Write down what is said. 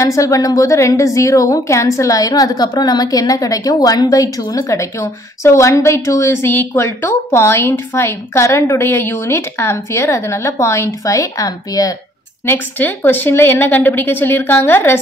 Cancel பண்ணும்போது ரெண்டு ஜீரோவும் cancel ஆயிரும். அதுக்கப்புறம் நமக்கு என்ன கிடைக்கும்? 1/2ன்னு கிடைக்கும். So 1/2 is equal to 0.5. கரண்டுடைய unit ampere, அதனால 0.5 ஆம்பியர். நெக்ஸ்ட் கொஸ்டின்ல என்ன கண்டுபிடிக்க சொல்லியிருக்காங்க?